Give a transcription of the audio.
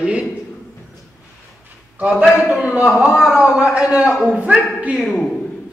قضيت النهار وأنا أفكر.